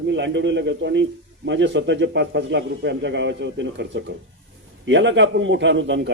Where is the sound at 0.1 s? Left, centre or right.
Right.